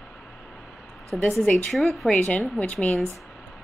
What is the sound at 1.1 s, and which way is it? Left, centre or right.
Speech, left.